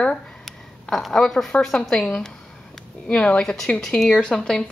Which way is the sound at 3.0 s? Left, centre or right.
Centre.